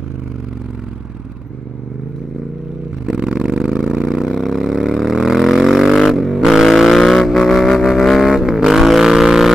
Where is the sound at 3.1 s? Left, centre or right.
Centre.